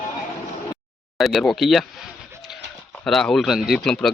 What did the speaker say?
ઘેર પહોંચી ગયા. રાહુલ, રંજીત.